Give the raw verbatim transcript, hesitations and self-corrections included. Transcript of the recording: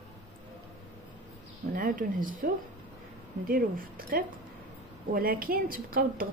ونعاودو نهزوه نديروه في الدقيق، ولكن تبقاو.